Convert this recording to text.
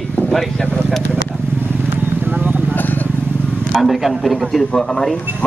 Mari saya teruskan sebentar. Ambilkan piring kecil bawa kemari.